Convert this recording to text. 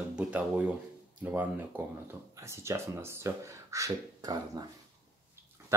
Бытовую ванную комнату. А сейчас у нас все шикарно.